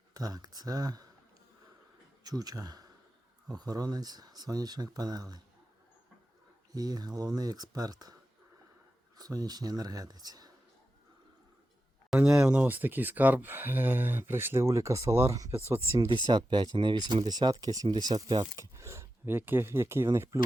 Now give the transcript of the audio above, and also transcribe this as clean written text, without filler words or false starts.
Так, це Чуча, охоронець сонячних панелей і головний експерт в сонячній енергетиці. Охороняє вона ось такий скарб. Прийшли Уліка Solar 575, не 80-ки, 75-ки. Який в них плюс?